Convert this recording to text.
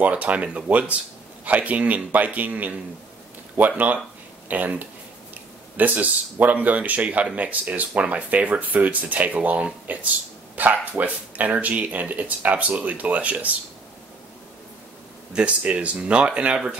Lot of time in the woods, hiking and biking and whatnot, and this is what I'm going to show you how to mix is one of my favorite foods to take along. It's packed with energy and it's absolutely delicious. This is not an advertisement.